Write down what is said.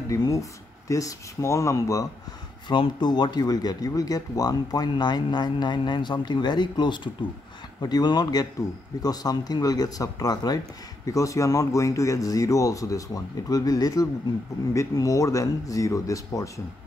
Remove this small number from 2, what you will get? You will get 1.9999, something very close to 2, but you will not get 2 because something will get subtract, right? Because you are not going to get 0 also. This one, it will be little bit more than 0, this portion.